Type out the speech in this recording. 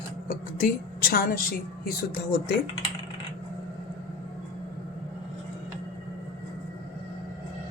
अगदी छान अशी ही सुद्धा होते.